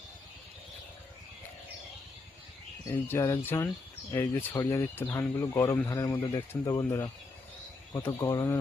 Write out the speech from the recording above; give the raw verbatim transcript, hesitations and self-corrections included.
এই যে আরেকজন, এই যে ছড়িয়ে দিচ্ছে ধানগুলো গরম ধানের মধ্যে। দেখছেন তো বন্ধুরা, কত গরমের।